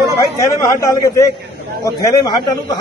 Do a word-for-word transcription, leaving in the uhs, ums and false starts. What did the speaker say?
भाई थैले में हाथ डाल के देख, और थैले में हाथ डालूं तो।